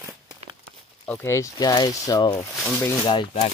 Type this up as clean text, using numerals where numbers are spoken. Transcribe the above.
Okay, guys, so I'm bringing you guys back.